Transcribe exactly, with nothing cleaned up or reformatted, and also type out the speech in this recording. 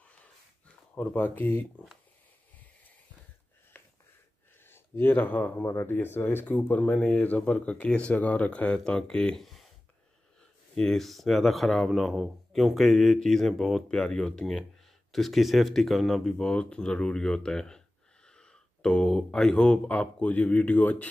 और बाकी ये रहा हमारा D S L R. इसके ऊपर मैंने ये रबर का केस लगा रखा है ताकि ये ज़्यादा ख़राब ना हो, क्योंकि ये चीज़ें बहुत प्यारी होती हैं तो इसकी सेफ्टी करना भी बहुत ज़रूरी होता है। तो I hope आपको ये वीडियो अच्छी।